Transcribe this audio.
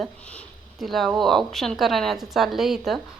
तिला औक्षण करण्याचं चाललंय इथं.